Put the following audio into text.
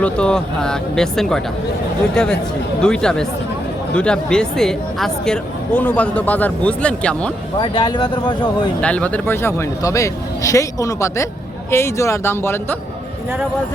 মূলত বেচছেন কয়টা? দুইটা বেচছি। দুইটা বেচছেন। দুইটা বেচে আজকের অনুপাতিত বাজার বুঝলেন কেমন? ভাই, ডাল ভাতের পয়সা হয়নি। ডাল ভাতের পয়সা হয়নি, তবে সেই অনুপাতে এই জোড়ার দাম বলেন তো? ইনারা বলছে।